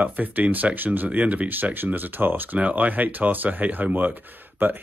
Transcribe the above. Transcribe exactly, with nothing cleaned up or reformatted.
About fifteen sections, and at the end of each section there's a task. Now, I hate tasks, I hate homework, but